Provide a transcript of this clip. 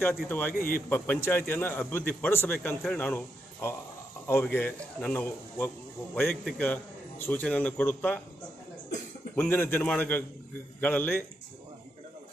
ಅತೀತವಾಗಿ ಈ ಪಂಚಾಯಿತಿಯನ್ನು ಅಭಿವೃದ್ಧಿ ಪಡಿಸಬೇಕಂತೇಳಿ ನಾನು ಅವರಿಗೆ ನನ್ನ ವೈಯಕ್ತಿಕ ಸೂಚನೆಯನ್ನು ಕೊಡುತ್ತಾ, ಮುಂದಿನ ದಿನಮಾನಗಳಲ್ಲಿ.